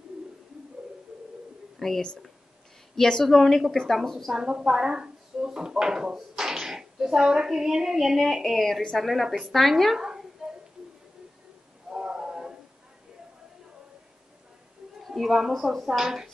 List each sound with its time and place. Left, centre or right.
1.8 s speech: centre
3.0 s a woman's voice: centre
3.3 s a woman's voice: centre
4.3 s a woman's voice: centre
8.3 s a woman's voice: centre
9.9 s a sound: centre
11.9 s a sound: right
15.0 s a woman's voice: centre